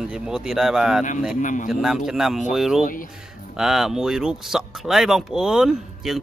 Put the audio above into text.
ជាមកទៀតហើយបាទនេះចំណាំមួយរូបបាទមួយរូបសក់ខ្លីបងប្អូនជាង។